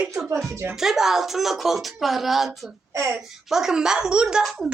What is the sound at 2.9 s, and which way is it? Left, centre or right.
Speech, right.